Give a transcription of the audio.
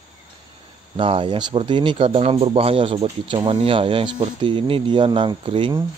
Nah, yang seperti ini kadangan berbahaya Sobat Kicau Mania ya. Yang seperti ini dia nangkring.